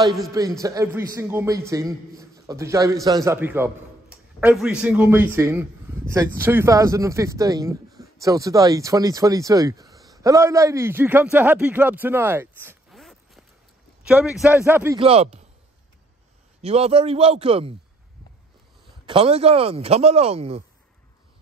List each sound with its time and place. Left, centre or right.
0.1 s a man's voice: centre
16.6 s a man's voice: centre
19.0 s a man's voice: centre